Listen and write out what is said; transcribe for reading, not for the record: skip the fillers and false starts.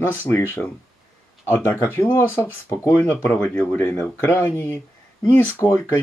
Наслышан. Однако философ спокойно проводил время в Крании, нисколько